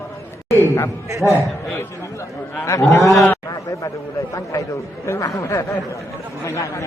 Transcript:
ครับ เนี่ย ได้มาดูเลยตั้งใจดูไม่มา